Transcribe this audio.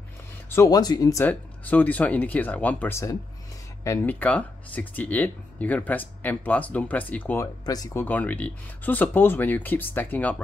So once you insert, so this one indicates like one person, and Mika 68. You're going to press M plus, don't press equal, press equal gone already. So suppose when you keep stacking up,